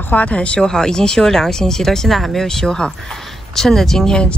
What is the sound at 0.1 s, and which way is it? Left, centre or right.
A woman's voice, centre.